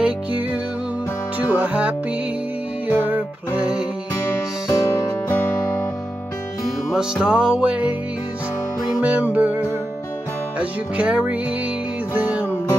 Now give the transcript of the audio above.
Take you to a happier place. You must always remember as you carry them.